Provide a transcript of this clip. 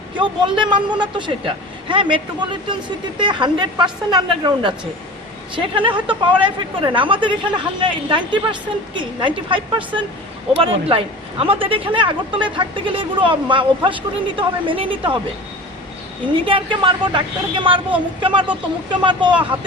কেউ বললে মানবো না তো সেটা। হ্যাঁ, মেট্রোপলিটন সিটিতে 100% আন্ডারগ্রাউন্ড আছে, সেখানে হয়তো পাওয়ার এফেক্ট করে না। আমাদের এখানে 90% কি 95% ওভারহেড লাইন। আমাদের এখানে আগরতলায় থাকতে গেলে এগুলো অভ্যাস করে নিতে হবে, মেনে নিতে হবে। ইঞ্জিনিয়ারকে মারবো, ডাক্তারকে মারবো, অমুককে মারবো, তমুককে মারবো, হাতে।